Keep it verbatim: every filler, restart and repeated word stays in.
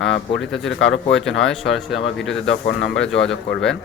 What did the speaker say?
বডিতে যদি কারো প্রয়োজন হয়, সরাসরি আমার ভিডিওতে দেওয়া ফোন নাম্বারে যোগাযোগ করবেন।